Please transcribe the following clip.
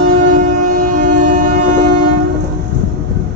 (no speech)